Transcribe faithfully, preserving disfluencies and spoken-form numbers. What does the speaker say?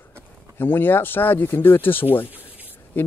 And when you're outside, you can do it this way.